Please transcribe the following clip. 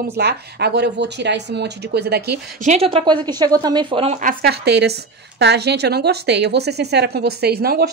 Vamos lá, agora eu vou tirar esse monte de coisa daqui. Gente, outra coisa que chegou também foram as carteiras, tá? Gente, eu não gostei, eu vou ser sincera com vocês, não gostei.